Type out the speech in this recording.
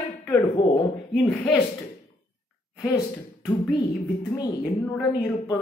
Home in haste, haste to be with me, என்னுடன் இருப்பது.